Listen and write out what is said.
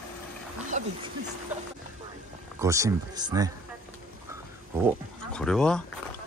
ご神馬ですね。お、これは。